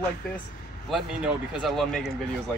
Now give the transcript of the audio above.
Like this, let me know because I love making videos like